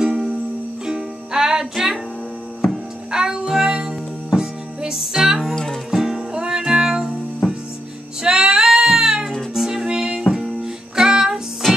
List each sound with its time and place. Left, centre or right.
0.0 s music: centre
5.5 s music: centre
5.9 s music: centre
8.2 s music: centre
11.6 s music: centre